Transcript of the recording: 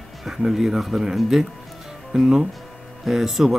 إحنا اللي ناخذه من عنده انه سوبر.